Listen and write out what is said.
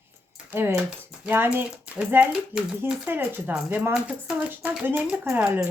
Evet, yani özellikle zihinsel açıdan ve mantıksal açıdan önemli kararlar.